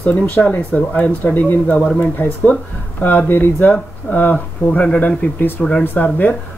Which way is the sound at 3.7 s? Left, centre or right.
Left.